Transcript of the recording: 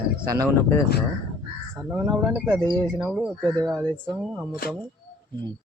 సన్నగా ఉన్నప్పుడే తెస్తావా? సన్నగా ఉన్నప్పుడు అంటే పెద్దగా చేసినప్పుడు పెద్దగా తెస్తాము, అమ్ముతాము.